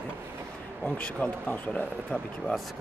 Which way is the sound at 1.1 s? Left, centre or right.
Left.